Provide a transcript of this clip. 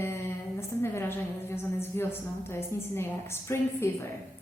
Następne wyrażenie związane z wiosną to jest nic innego jak spring fever.